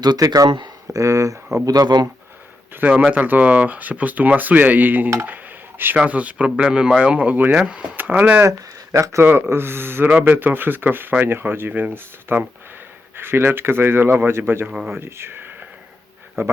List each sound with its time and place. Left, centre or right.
0.0 s speech: right
1.0 s speech: right
1.6 s speech: right
3.1 s speech: right
8.4 s speech: right
9.2 s speech: right
14.7 s speech: centre
14.9 s speech: right